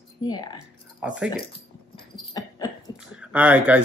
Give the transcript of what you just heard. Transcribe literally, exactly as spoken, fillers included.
Yeah. I'll take it. All right, guys.